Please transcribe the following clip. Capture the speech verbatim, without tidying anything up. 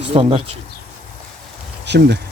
Standart. Şimdi.